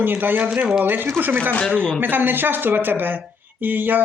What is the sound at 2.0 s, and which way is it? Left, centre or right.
Speech, right.